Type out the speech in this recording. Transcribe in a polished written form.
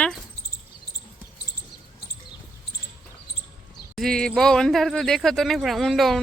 હજી બહુ અંધાર તો દેખાતો નહીં, પણ ઊંડો.